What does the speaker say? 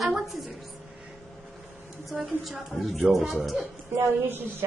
I want scissors. So I can chop He's a jealous ass. No, he's just